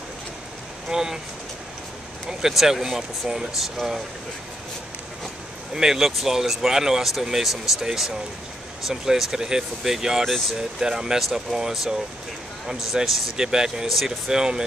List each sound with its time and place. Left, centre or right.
0.8 s speech: centre
2.2 s speech: centre
5.8 s speech: centre